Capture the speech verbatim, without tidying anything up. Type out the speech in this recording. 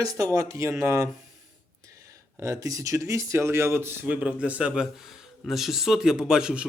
триста ват, є на е, тисячу двісті, але я от вибрав для себе на шістсот. Я побачив, що